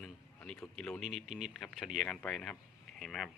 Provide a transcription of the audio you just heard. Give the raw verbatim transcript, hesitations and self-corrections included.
หนึ่งอันนี้ก็กิโลนิดๆนิดๆครับเฉลี่ยกันไปนะครับ เห็นไหมครับ